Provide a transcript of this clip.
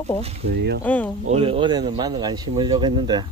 그래요? 응. 올해는 마늘 안 심으려고 했는데.